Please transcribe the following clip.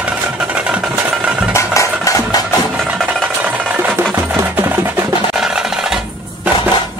(no speech)